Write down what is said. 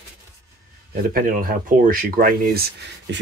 Now, depending on how porous your grain is, if